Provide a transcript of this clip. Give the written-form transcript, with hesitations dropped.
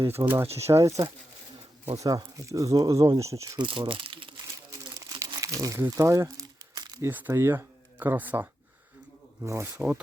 Вона очищається. Оця зовнішня чешуйка, вона злітає і стає краса. Ось. От.